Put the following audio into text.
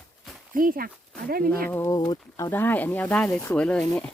นี่ค่ะเอาได้ไหมเนี่ย เราเอาได้ อันนี้เอาได้เลยสวยเลยเนี่ย